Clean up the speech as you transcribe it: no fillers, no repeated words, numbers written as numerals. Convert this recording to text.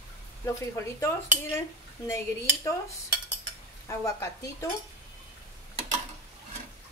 Los frijolitos, miren, negritos, aguacatito.